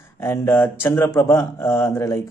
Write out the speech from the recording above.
And Chandraprabha ಅಂದರೆ like.